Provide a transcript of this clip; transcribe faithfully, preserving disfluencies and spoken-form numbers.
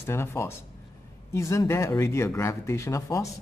External force. Isn't there already a gravitational force?